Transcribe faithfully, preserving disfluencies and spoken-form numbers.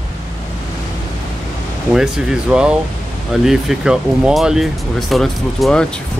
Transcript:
Com esse visual, ali fica o Mole, o restaurante flutuante.